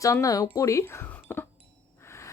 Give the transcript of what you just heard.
않나요, 꼬리?